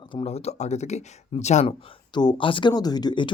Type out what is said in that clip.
তোমরা হয়তো আগে থেকে জানো। তো আজকের মতো ভিডিও এটুকু।